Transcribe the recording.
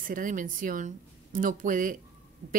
Tercera dimensión no puede.